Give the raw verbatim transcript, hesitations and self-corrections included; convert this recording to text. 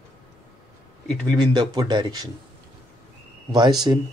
It will be in the upward direction. Why same?